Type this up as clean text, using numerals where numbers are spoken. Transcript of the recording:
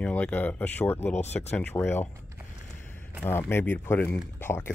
Like a short little 6-inch rail. Maybe you'd put it in pocket.